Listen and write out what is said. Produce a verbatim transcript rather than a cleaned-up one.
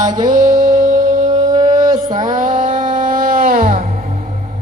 เยอะสา